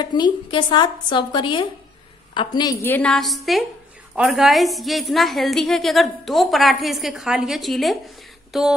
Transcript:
चटनी के साथ सर्व करिए अपने ये नाश्ते। और गाइस ये इतना हेल्दी है कि अगर 2 पराठे इसके खा लिए चीले तो।